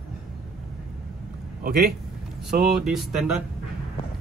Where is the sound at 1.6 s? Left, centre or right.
Right.